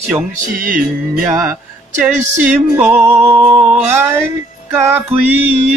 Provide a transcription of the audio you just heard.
上性命，这心无爱甲开。